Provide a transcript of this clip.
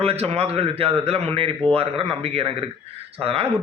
லட்சம் வாக்குகள் வித்தியாசத்தில் முன்னேறி போவாருங்கிற நம்பிக்கை எனக்கு இருக்குது. ஸோ அதனால்.